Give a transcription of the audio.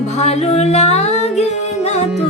ভালো লাগে না তো।